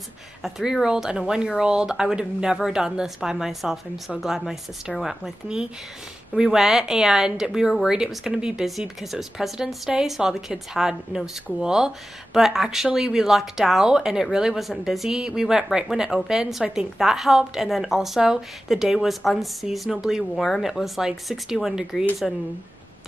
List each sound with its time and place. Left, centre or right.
0.4 s a woman's voice: centre
8.1 s a woman's voice: centre
8.4 s speech: right
9.0 s a woman's voice: centre
14.6 s speech: centre
15.0 s a woman's voice: centre
19.9 s a woman's voice: centre
20.6 s a woman's voice: centre